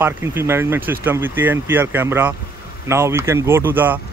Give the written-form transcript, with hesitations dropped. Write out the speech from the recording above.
Parking fee management system with ANPR camera. Now we can go to the